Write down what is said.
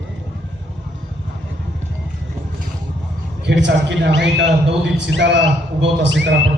खेडचा आणखीन हा एक नवोदित सितारा, उगवता सितारा आपण.